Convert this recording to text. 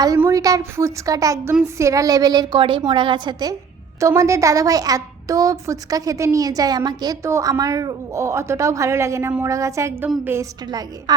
ঝালমুড়িটা আর ফুচকাটা একদম সেরা লেভেলের করে মোড়াগাছাতে। তোমাদের দাদাভাই এত ফুচকা খেতে নিয়ে যায় আমাকে, তো আমার অতটাও ভালো লাগে না, মোড়াগাছা একদম বেস্ট লাগে।